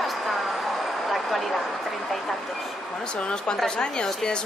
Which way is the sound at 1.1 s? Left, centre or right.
Centre.